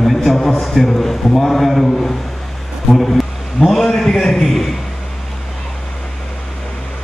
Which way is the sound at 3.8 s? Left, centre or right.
Centre.